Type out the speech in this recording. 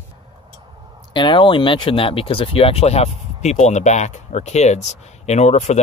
And I only mention that because if you actually have people in the back or kids, in order for them